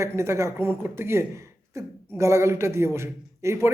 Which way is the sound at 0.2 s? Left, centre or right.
Right.